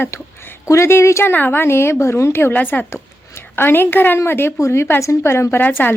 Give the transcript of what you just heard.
जातो. कुलदेवीच्या नावाने भरून ठेवला जातो. अनेक घरांमध्ये पूर्वीपासून परंपरा चालू.